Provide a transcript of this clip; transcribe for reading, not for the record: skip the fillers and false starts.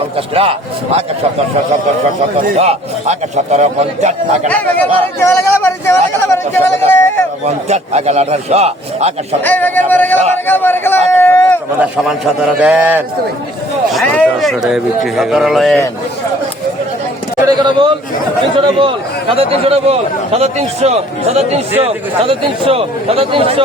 50 টাকা, আগে 1700, 1700, 1700, আগে 1750, আগে 50, আগে 1800, আগে 1700 সমান 17 দেন। 1700 টাকা বিক্রি হয়ে 17 গেল। লয়েন। টাকা বল, 300 বল, 350 বল, 350, 350, 350, 350।